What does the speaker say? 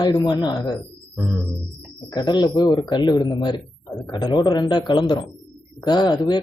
ஆயிடுமான்னு ஆகாது. கடலில் போய் ஒரு கல் விழுந்த மாதிரி அது கடலோட ரெண்டாக கலந்துரும். அதுக்காக அதுவே.